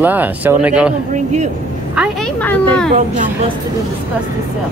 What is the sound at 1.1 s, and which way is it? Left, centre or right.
Speech, right.